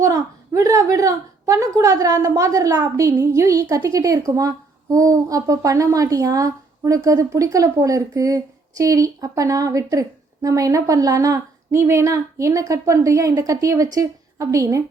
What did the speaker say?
போகிறான், விடுறா விடுறா, பண்ணக்கூடாதுடா அந்த மாதிரிலாம் அப்படின்னு யூஇ கத்திக்கிட்டே இருக்குமா. ஓ அப்போ பண்ண மாட்டியா, உனக்கு அது பிடிக்கல போல இருக்கு, சரி அப்போ நான் விட்டுரு, நம்ம என்ன பண்ணலான்னா நீ வேணா என்ன கட் பண்ணுறியா இந்த கத்தியை வச்சு அப்படின்னு.